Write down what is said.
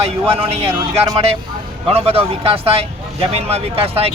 યુવાનોને અહીંયા રોજગાર મળે, ઘણો બધો વિકાસ થાય, જમીનમાં વિકાસ થાય.